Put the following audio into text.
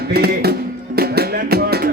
Be.